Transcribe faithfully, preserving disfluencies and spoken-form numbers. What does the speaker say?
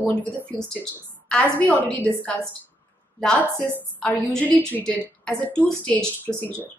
Wound with a few stitches. As we already discussed, large cysts are usually treated as a two-staged procedure.